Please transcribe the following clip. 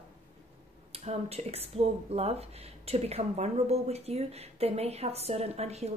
To explore love, to become vulnerable with you. They may have certain unhealed